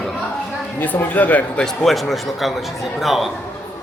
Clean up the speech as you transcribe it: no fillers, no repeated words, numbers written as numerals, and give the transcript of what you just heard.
Niesamowitego, jak tutaj społeczność lokalna się zebrała.